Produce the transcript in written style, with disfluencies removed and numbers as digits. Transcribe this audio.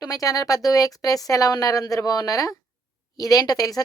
To my channel Paddu Express. ఎలా ఉన్నారు? అందరు బాగున్నారా? ఇదేంటో తెలుసా?